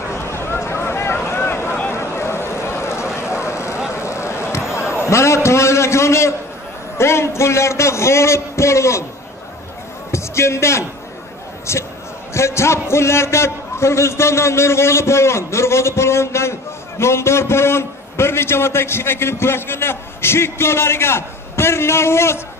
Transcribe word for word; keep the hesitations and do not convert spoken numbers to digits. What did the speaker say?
Mana Toyir akani o'ng qo'llarida G'olib polvon Piskindan, chap qo'llarida Qirg'izistondan Nurg'ozi polvon. Nurg'ozi polvondan nomdor polvon bir necha marta kishiga kelib kurashganda shu ikkovlariga bir navvoz.